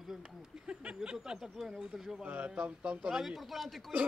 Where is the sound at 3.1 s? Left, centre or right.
Centre.